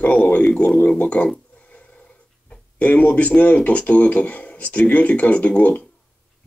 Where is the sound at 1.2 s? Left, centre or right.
Left.